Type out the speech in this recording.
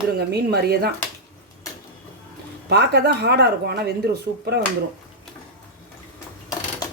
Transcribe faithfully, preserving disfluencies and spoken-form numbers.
வெந்துருங்க. மீன் மாதிரியே தான். பார்க்க தான் ஹார்டாக இருக்கும், ஆனால் வெந்துடும், சூப்பராக வந்துடும்.